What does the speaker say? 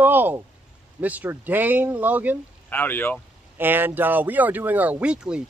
Mr. Dane Logan. Howdy, y'all. And we are doing our weekly